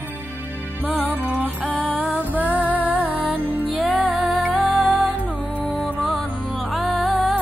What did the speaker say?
مرحبا يا نور.